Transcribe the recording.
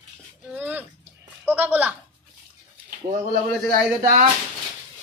Coca Cola. Coca Cola বলেছে guys এটা।